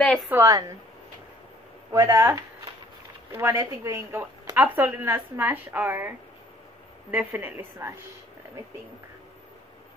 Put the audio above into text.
Best one. Whether one you think we go absolutely not smash or definitely smash. Let me think.